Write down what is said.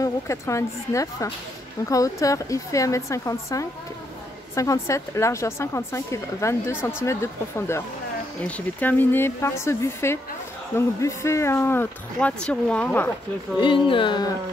1,99 €. Donc en hauteur, il fait 1,55 m, 57, largeur 55 et 22 cm de profondeur. Et je vais terminer par ce buffet. Donc buffet, hein, 3 tiroirs, une